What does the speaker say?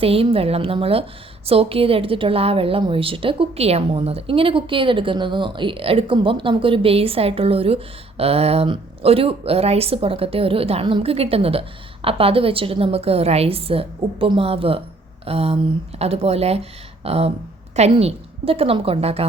Same വെള്ളം നമ്മൾ soak ചെയ്തെടുത്തിട്ടുള്ള ആ വെള്ളം ഒഴിച്ചിട്ട് കുക്ക് ചെയ്യാൻ പോകുന്നത്. ഇങ്ങനെ കുക്ക് എടുക്കുമ്പം നമുക്കൊരു ബേസായിട്ടുള്ളൊരു റൈസ് പുറക്കത്തെ ഒരു ഇതാണ് നമുക്ക് കിട്ടുന്നത്. അപ്പോൾ അത് വെച്ചിട്ട് നമുക്ക് റൈസ്, ഉപ്പുമാവ്, അതുപോലെ കഞ്ഞി, ഇതൊക്കെ നമുക്ക് ഉണ്ടാക്കാം.